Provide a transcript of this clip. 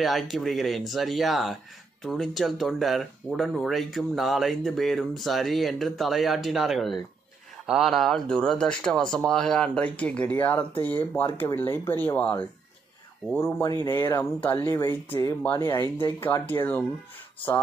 ஆக்கிவிடுகிறேன், சரியா? துணிச்சல் தொண்டர் உடன் உழைக்கும் நாலைந்து பேரும் சரி என்று தலையாட்டினார்கள். ஆனால் துரதிருஷ்டவசமாக அன்றைக்கு கடியாரத்தையே பார்க்கவில்லை பெரியவாள். ஒரு மணி நேரம் தள்ளி வைத்து மணி 5 காட்டியதும்.